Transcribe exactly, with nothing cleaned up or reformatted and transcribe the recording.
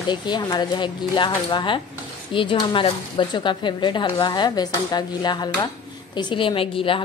देखिए हमारा जो है गीला हलवा है, ये जो हमारा बच्चों का फेवरेट हलवा है, बेसन का गीला हलवा, तो इसीलिए मैं गीला।